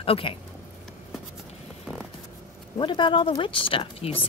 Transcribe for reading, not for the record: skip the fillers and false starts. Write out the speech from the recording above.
Okay. What about all the witch stuff, you say?